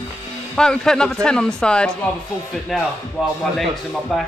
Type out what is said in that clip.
Why don't we put another 10 on the side? I'd rather forfeit now while my legs and my back.